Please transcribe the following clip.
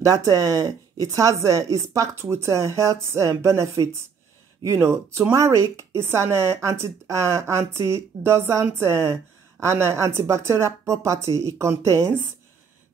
That it has is packed with health benefits. You know, turmeric is an antioxidant and antibacterial property it contains.